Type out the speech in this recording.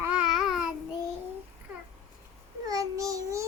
วัสดีค่ะ วันนี้